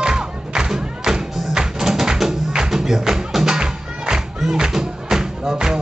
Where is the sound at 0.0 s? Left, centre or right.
Centre.